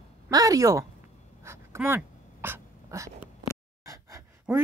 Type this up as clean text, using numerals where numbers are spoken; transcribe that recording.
Mario! Come on. Where